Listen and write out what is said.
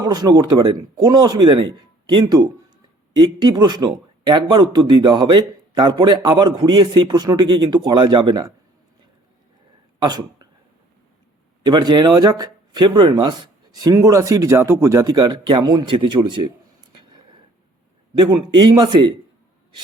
প্রশ্ন করতে পারেন, কোনো অসুবিধা নেই, কিন্তু একটি প্রশ্ন একবার উত্তর দিয়ে দেওয়া হবে, তারপরে আবার ঘুরিয়ে সেই প্রশ্নটিকে কিন্তু করা যাবে না। আসুন এবার জেনে নেওয়া যাক ফেব্রুয়ারি মাস সিংহ রাশির জাতক ও জাতিকার কেমন যেতে চলেছে। দেখুন, এই মাসে